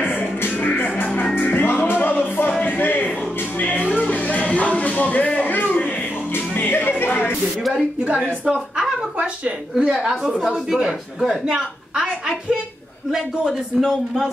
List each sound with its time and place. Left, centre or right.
0.0 s music: left
2.6 s a sound: left
3.5 s music: left
7.7 s a woman's voice: right
8.7 s a sound: centre
9.9 s a woman's voice: centre
13.7 s a man's voice: centre